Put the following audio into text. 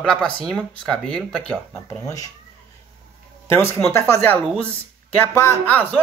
Lá pra cima, os cabelos, tá aqui, ó, na prancha. Tem uns que vão até fazer as luzes, que é pra as.